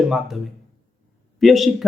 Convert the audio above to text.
মাধ্যমে। প্রিয় শিক্ষা।